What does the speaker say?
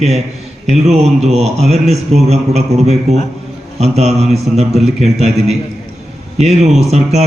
ಎಲ್ಲರೂ ಒಂದು awareness program ಕೂಡ ಕೊಡಬೇಕು ಅಂತ ನಾನು ಈ ಸಂದರ್ಭದಲ್ಲಿ ಕೇಳ್ತಾ ಇದ್ದೀನಿ. ಏನು ಸರ್ಕಾರ.